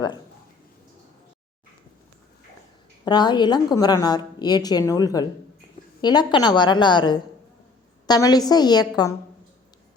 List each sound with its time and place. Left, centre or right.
3.0 s a woman's voice: centre